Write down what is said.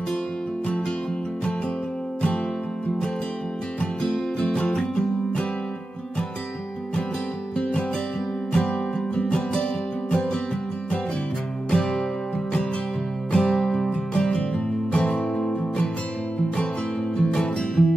(no speech)